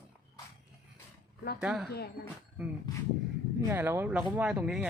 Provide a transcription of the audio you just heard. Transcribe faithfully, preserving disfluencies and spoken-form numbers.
ล็อก จ้า กุญแจแล้ว อืมนี่ไงเราเราก็ไหว้ตรงนี้ไง